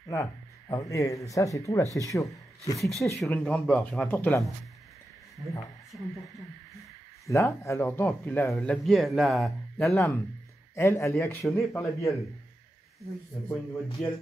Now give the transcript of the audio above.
Là. Alors, et ça, c'est tout, là, c'est fixé sur une grande barre, sur un porte-lame. Oui. Sur un porte. Là, alors donc, la lame, elle est actionnée par la bielle. Oui. Il n'y a pas une bielle.